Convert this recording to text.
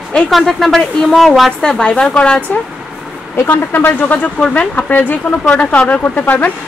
এই কন্ট্যাক্ট নাম্বারে imo, WhatsApp, ভাইবার করা আছে। এই কন্ট্যাক্ট নাম্বারে যোগাযোগ করবেন, আপনারা যে কোনো প্রোডাক্ট অর্ডার করতে পারবেন।